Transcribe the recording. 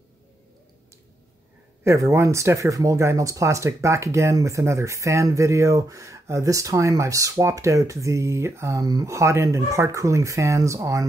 Hey everyone, Steph here from Old Guy Melts Plastic, back again with another fan video. This time I've swapped out the hot end and part cooling fans on